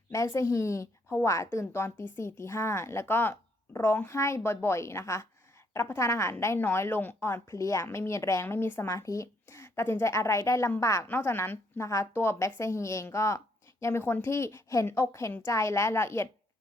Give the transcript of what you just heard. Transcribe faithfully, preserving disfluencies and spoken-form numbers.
แบ็กเซฮีผวาตื่นตอนตีสี่ตีห้าแล้วก็ร้องไห้บ่อยๆนะคะ รับประทานอาหารได้น้อยลงอ่อนเพลีย ไม่มีแรงไม่มีสมาธิ ตัดสินใจอะไรได้ลำบากนอกจากนั้นนะคะ ตัวแบ็กเซฮีเองก็ยังเป็นคนที่เห็นอกเห็นใจและละเอียด